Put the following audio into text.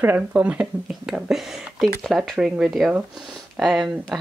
For my makeup decluttering video. I